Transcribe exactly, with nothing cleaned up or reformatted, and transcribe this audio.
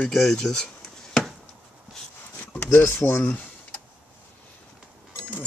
Gauges. This one,